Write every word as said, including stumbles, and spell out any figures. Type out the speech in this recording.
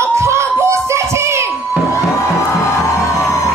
کابوستیم.